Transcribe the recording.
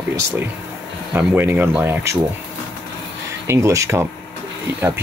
Obviously, I'm waiting on my actual English